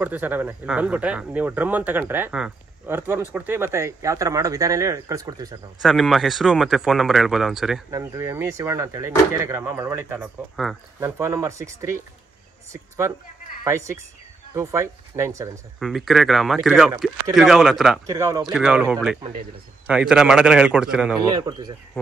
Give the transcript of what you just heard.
ಕೊಡ್ತೀವಿ ಸರ್ ನಾವೇನೆ. ಇಲ್ಲಿ ಬಂದ್ಬಿಟ್ರೆ ನೀವು ಡ್ರಮ್ ಅಂತ ತಗೊಂಡ್ರೆ ಅರ್ತ್ ವರ್ಮ್ಸ್ ಕೊಡ್ತೀವಿ, ಮತ್ತೆ ಯಾವ ತರ ಮಾಡೋ ವಿಧಾನ ಎಲ್ಲ ಕಳ್ಸ್ಕೊಡ್ತೀವಿ ಸರ್ ನಾವು. ಸರ್, ನಿಮ್ಮ ಹೆಸರು ಮತ್ತೆ ಫೋನ್ ನಂಬರ್ ಹೇಳ್ಬೋದಾ ಒಂದ್ಸರಿ? ನಮ್ದು ಎಂ.ಇ. ಶಿವಣ್ಣ ಅಂತೇಳಿ, ಮಿಕ್ಕೇರೆ ಗ್ರಾಮ, ಮಳವಳ್ಳಿ ತಾಲೂಕು. ನನ್ನ phone number 6361562597 sir. Mikkere ಗ್ರಾಮ, ಕಿರ್ಗಾವಲ್ ಹತ್ರ, ಕಿರ್ಗಾವಲ್ ಹೋಬಳಿ. ಮಂಡ್ಯ ಜಿಲ್ಲೆ ಸರ್. ಈ ತರ ಮಾಡೋದೆಲ್ಲ ಹೇಳ್ಕೊಡ್ತೀರಾ ನಾವು? ಹೇಳ್ಕೊಡ್ತೀವಿ ಸರ್.